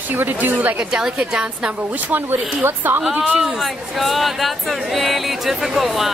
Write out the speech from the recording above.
If you were to do like a delicate dance number, which one would it be? What song would you choose? Oh my god, that's a really difficult one.